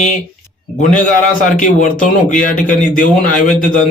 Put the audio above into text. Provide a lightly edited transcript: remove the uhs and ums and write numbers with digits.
गुन्हेगारासारखी वर्तणूक या ठिकाणी देऊन अवैध.